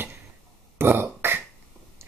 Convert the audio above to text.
Book.